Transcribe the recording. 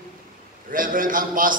Reverend khan, pastor.